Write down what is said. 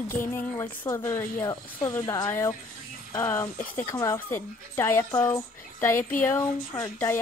Gaming, like Slither.io, if they come out with it, Diepio, or